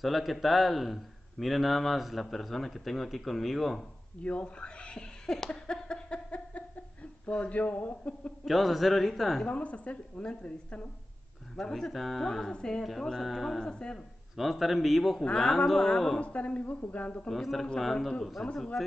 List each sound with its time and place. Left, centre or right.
0.0 s a man's voice: centre
4.2 s laughter: left
7.2 s a woman's voice: left
8.5 s a man's voice: centre
9.5 s a woman's voice: left
11.5 s a man's voice: centre
13.7 s speech: centre
14.3 s a man's voice: centre
15.3 s speech: centre
16.2 s a woman's voice: left
17.3 s a man's voice: centre
18.4 s speech: centre